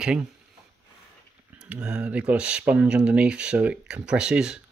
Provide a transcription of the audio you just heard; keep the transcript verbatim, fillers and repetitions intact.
King. Uh, they've got a sponge underneath so it compresses.